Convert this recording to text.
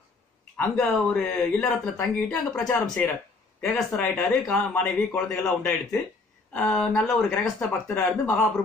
அங்க ஒரு இல்லறத்துல தங்கிட்டு அங்க பிரச்சாரம் செய்யறார். கிரகஸ்தர் ஆயிட்டாரு, மனைவி குழந்தைகள்லாம் உண்டாயிடுத்து. நல்ல ஒரு கிரகஸ்த பக்தரா இருந்து மகாபிரபு.